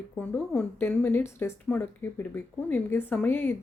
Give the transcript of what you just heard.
ಇಟ್ಕೊಂಡು ಒಂದು 10 minutes rest ಮಾಡೋಕ್ಕೆ ಬಿಡಬೇಕು. ನಿಮಗೆ ಸಮಯ.